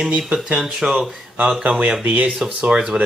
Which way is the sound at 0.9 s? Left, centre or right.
Right.